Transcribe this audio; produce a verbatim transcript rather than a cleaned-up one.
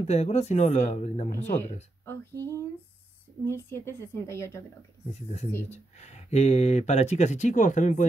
¿Te acuerdas? Si no, lo brindamos nosotros. Eh, O'Higgins mil setecientos sesenta y ocho creo que es. mil setecientos sesenta y ocho. Sí. Eh, para chicas y chicos también pueden.